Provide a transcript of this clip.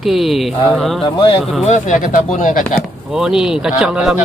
Okey. Yang pertama, yang kedua saya akan tabur dengan kacang. Oh, ni kacang dalam ni.